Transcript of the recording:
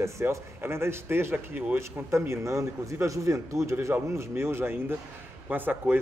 Celso, ela ainda esteja aqui hoje contaminando, inclusive a juventude. Eu vejo alunos meus ainda com essa coisa.